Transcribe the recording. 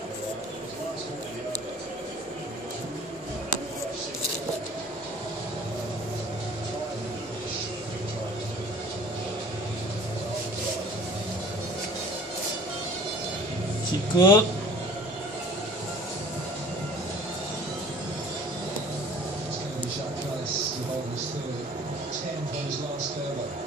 Chikuk. It's going to be Jacques Kallis to bowl his third. 10 from his last over.